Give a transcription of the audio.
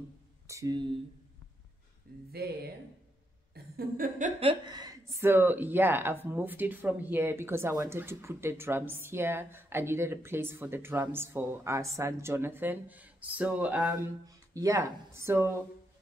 To there. So yeah, I've moved it from here because I wanted to put the drums here. I needed a place for the drums for our son Jonathan. So yeah, so.